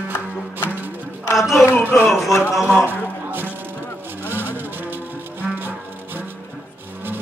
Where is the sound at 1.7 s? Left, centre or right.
Left.